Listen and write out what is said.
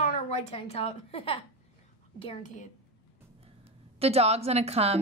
On her white tank top. Guarantee it. The dog's gonna come.